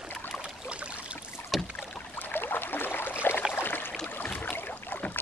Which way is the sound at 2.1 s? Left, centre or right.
Left.